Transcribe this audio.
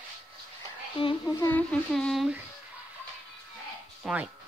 Right.